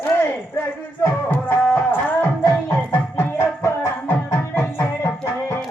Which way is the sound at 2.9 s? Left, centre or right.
Left.